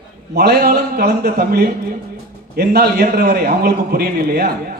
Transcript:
மலையாளம் கலந்த தமிழில் என்னால் இயன்றவரை அவங்களுக்கு புரியணும் இல்லையா?